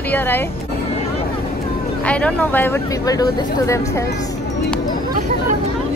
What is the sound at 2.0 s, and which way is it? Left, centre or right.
Speech, centre.